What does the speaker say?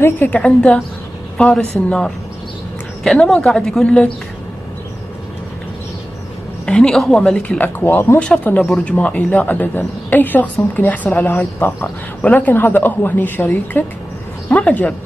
شريكك عنده فارس النار، كأنما قاعد يقول لك هني هو ملك الأكواب، مو شرط انه برج مائي، لا أبدا، أي شخص ممكن يحصل على هاي الطاقة، ولكن هذا هو هني شريكك معجب.